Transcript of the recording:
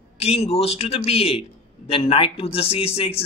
King goes to the b8, then knight to the c6.